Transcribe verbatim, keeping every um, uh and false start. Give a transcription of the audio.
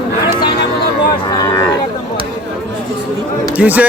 কি হয়েছে?